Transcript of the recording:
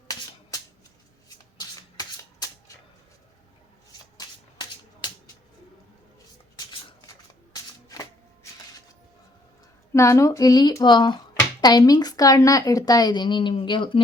ನಾನು ಇಲ್ಲಿ ಟೈಮಿಂಗ್ಸ್ ಕಾರ್ಡ್ನ ಇಡ್ತಾ ಇದ್ದೀನಿ ನಿಮಗೆ.